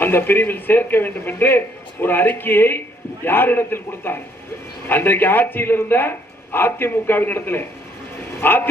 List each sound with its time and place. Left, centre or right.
0.0 s a man's voice: left